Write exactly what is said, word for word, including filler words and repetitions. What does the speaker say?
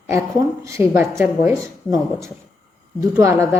এখন সেই বাচ্চার বয়স ন বছর। দুটো আলাদা।